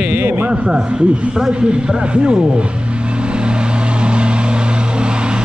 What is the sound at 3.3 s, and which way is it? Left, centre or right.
Vehicle, right.